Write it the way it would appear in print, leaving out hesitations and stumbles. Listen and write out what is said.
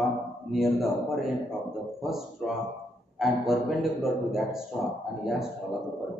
Near the upper end of the first straw and perpendicular to that straw. आणि या स्ट्रॉला तो.